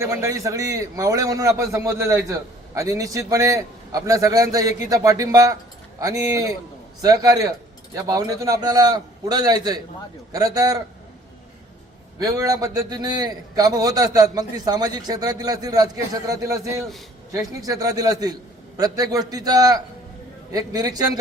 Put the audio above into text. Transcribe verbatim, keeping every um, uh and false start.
मंडळी सगळी मावळे म्हणून आपण संबोधले जायचं आणि निश्चितपणे आपल्या सगळ्यांचा एकीचा पाठिंबा आणि सहकार्य या भावनेतून आपल्याला पुढे जायचंय. खरं तर वेगवेगळ्या पद्धतीने कामं होत असतात, मग ती सामाजिक क्षेत्रातील असतील, राजकीय क्षेत्रातील असतील, शैक्षणिक क्षेत्रातील असतील, प्रत्येक गोष्टीचा एक निरीक्षण.